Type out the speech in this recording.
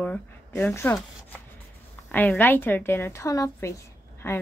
Than a truck. I am lighter than a ton of bricks. I am